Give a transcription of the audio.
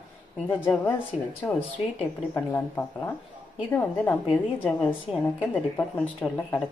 இந்த ஜவ்வரிசி வச்சு ஒரு ஸ்வீட் எப்படி பண்ணலான்னு பார்க்கலாம். இது வந்து நான் பெரிய ஜவ்வரிசி எனக்கு இந்த டிபார்ட்மெண்ட் ஸ்டோரில்.